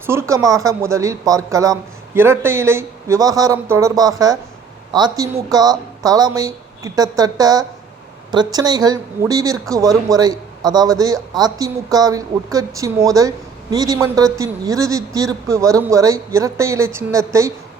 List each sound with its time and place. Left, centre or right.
0.0 s speech: centre